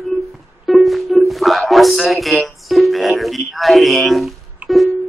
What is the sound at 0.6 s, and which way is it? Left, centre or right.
Speech, centre.